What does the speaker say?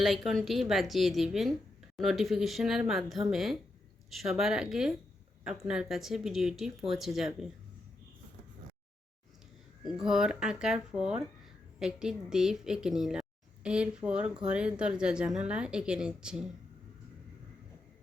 আইকনটি বাজিয়ে দিবেন, নোটিফিকেশনের মাধ্যমে সবার আগে আপনার কাছে ভিডিওটি পৌঁছে যাবে। ঘর আঁকার পর একটি দ্বীপ এঁকে নিলাম। এরপর ঘরের দরজা জানালা এঁকে নিচ্ছি।